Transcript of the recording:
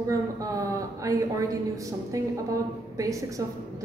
Program, I already knew something about basics of